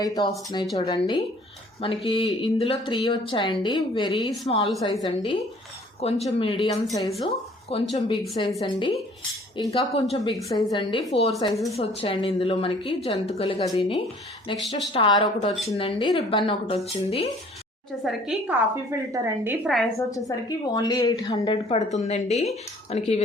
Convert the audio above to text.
అయితే వస్తున్నాయి చూడండి. మనకి ఇందులో 3 వచ్చాయండి. Very small size అండి, కొంచెం మీడియం సైజు, కొంచెం బిగ్ సైజ్ అండి, ఇంకా కొంచెం బిగ్ సైజ్ అండి. 4 సైజెస్ వచ్చాయండి ఇందులో మనకి జంతికలు గదిని. నెక్స్ట్ స్టార్ ఒకటి వచ్చిందండి, రిబ్బన్ ఒకటి వచ్చింది. వచ్చేసరికి కాఫీ ఫిల్టర్ అండి. ప్రైస్ వచ్చేసరికి ఓన్లీ 800 పడుతుందండి మనకి.